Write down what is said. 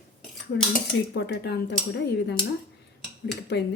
చూడండి, sweet potato అంతా కూడా ఈ విధంగా ఉడికిపోయింది.